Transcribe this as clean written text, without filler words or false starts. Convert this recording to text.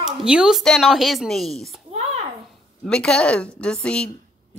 You stand on his knees. Why? Because to see.